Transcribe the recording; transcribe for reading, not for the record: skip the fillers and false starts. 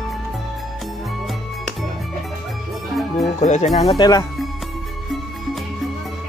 Bu, golek sing anget lah.